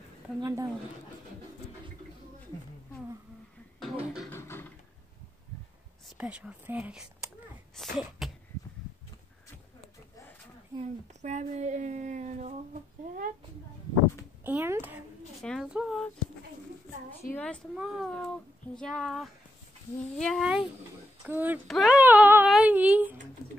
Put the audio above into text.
But special effects. Sick. And rabbit and all that. And Santa Claus. See you guys tomorrow. Yeah. Yay. Goodbye.